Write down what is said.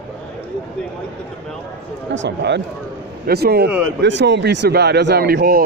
That's not bad. This one won't be so bad. It doesn't have any holes.